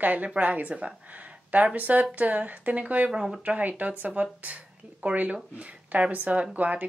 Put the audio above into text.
কাইলৈৰ পৰা আহি যাবা। তাৰপিছত তেনেকৈ ব্ৰহ্মপুত্ৰ সাহিত্য উৎসৱত কৰিলোঁ। তাৰপিছত গুৱাহাটী।